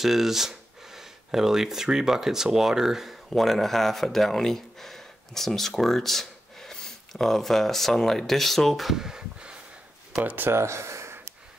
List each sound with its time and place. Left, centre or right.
0.0 s speech: centre
10.2 s speech: right
10.5 s gasp: right